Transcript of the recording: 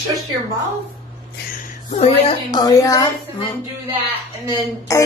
Shush your mouth. Oh yeah, oh yeah. This and then do that and then do